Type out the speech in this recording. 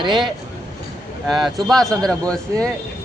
சுபாஷ் சந்திர போஸு.